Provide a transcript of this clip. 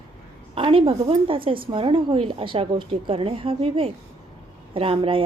आणि भगवंताचे स्मरण होईल अशा गोष्टी करणे हा विवेक. रामराया.